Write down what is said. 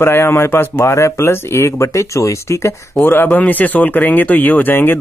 पर आया हमारे पास 12 प्लस 1/24, ठीक है। और अब हम इसे सोल्व करेंगे तो ये हो जाएंगे।